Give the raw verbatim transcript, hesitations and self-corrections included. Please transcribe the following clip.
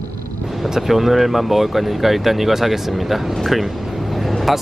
어차피 오늘만 먹을 거니까 일단 이거 사겠습니다. 크림.